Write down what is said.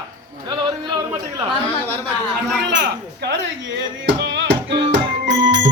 மேல வருவீங்களா வர மாட்டீங்களா? வரமாட்டீங்களா? கரை ஏறி வாங்க.